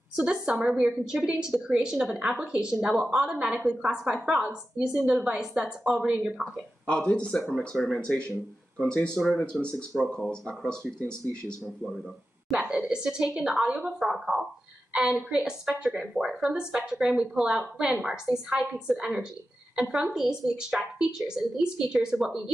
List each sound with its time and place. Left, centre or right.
0.1 s a woman's voice: centre
0.7 s speech: centre
1.0 s a woman's voice: centre
6.9 s speech: centre
11.6 s speech: centre
12.4 s a woman's voice: centre